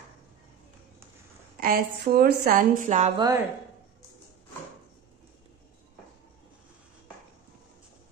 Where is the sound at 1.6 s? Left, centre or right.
Right.